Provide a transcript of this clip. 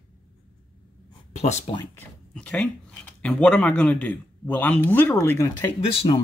plus blank, okay? And what am I going to do? Well, I'm literally going to take this number.